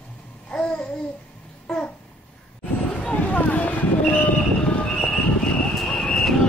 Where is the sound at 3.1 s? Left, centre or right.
Left.